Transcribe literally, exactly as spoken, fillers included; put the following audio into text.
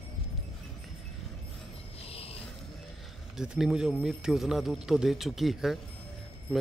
जितनी मुझे उम्मीद थी उतना दूध तो दे चुकी है। मैं।